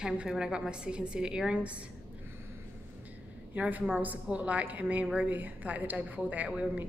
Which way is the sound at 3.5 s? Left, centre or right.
Right.